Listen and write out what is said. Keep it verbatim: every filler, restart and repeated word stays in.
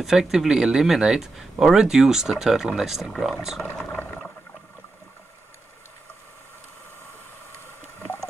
Effectively eliminate or reduce the turtle nesting grounds.